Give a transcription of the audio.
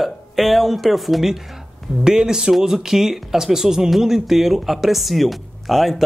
É um perfume delicioso que as pessoas no mundo inteiro apreciam. Tá?